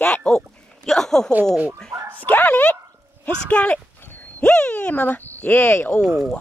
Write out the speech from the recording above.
that. Oh, yo, Scarlett. Hey, Scarlett. Hey, Mama. Yeah, oh.